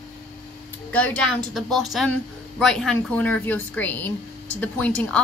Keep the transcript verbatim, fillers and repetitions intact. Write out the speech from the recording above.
Go down to the bottom right hand corner of your screen to the pointing